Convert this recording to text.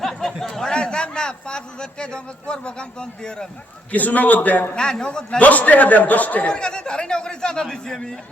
ওরা যাম না, 5000 টাকা তোমাকে করবো কাম তখন দিয়ে আমি। কিছু নগদ দেন। না, নগদ নাই। 10 টাকা দেন, 10 টাকা। তোমার কাছে ধারে না করে চাঁদা দিছি আমি।